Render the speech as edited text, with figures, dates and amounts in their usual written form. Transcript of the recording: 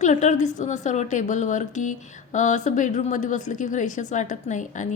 Clutter दिसतो ना सर्व टेबलवर की असं बेडरूममध्ये बसलं की फ्रेशच वाटत नाही. आणि.